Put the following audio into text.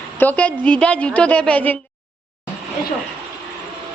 তোকে দিদা জুতো দেবে। এসো।